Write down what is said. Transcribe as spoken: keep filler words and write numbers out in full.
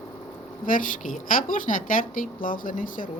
Вершки або ж натертий плавлений сирочок.